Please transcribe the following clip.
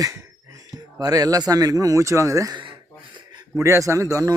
வர எல்லா சாமிகளுக்குமே மூச்சு வாங்குது. முடியாத சாமி தொன்னை.